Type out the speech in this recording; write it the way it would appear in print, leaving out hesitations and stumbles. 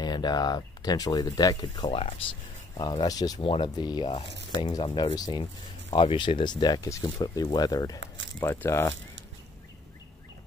And potentially the deck could collapse. That's just one of the things I'm noticing. Obviously this deck is completely weathered, but